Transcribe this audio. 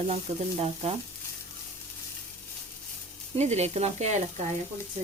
നമുക്കിത് ഉണ്ടാക്കാം. ഇനി ഇതിലേക്ക് നമുക്ക് ഏലക്കായ പൊടിച്ച്.